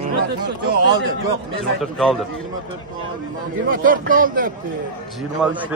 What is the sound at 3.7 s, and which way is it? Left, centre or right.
Speech, right.